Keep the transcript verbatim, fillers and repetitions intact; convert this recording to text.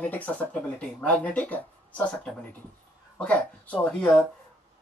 Magnetic susceptibility, magnetic susceptibility. Okay, so here.